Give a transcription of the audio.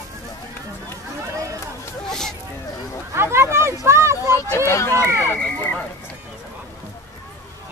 ¡Hagan el paso, chicos!